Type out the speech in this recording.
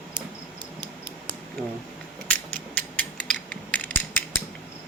Oh.